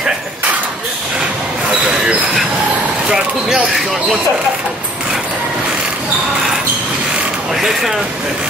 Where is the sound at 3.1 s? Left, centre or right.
Centre.